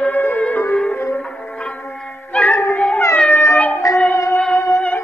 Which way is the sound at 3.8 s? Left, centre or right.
Left.